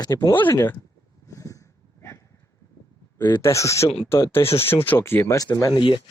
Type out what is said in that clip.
Верхнє положення. Те, що щелчок є. Бачите, в мене є.